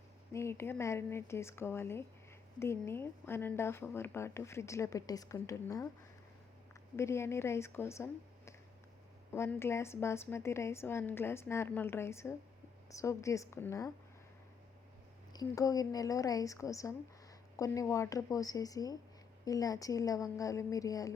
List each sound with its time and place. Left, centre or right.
0.3 s speech: centre
6.9 s speech: centre
15.3 s speech: centre